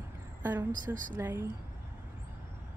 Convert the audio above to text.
Aronសួស្តី។